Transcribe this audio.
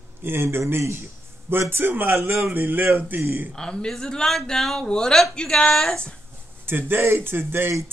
In Indonesia. But to my lovely left is I'm Mrs. Lockdown. What up, you guys? Today.